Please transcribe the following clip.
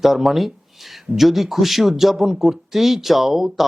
তার মানে যদি খুশি উদযাপন করতেই চাও।